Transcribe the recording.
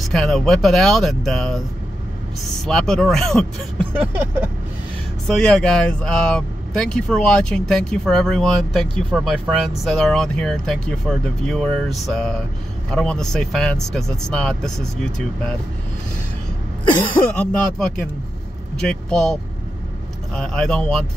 Kind of whip it out and slap it around. So yeah, guys, thank you for watching. Thank you for everyone. Thank you for my friends that are on here. Thank you for the viewers. I don't want to say fans because it's not. This is YouTube, man. I'm not fucking Jake Paul. I don't want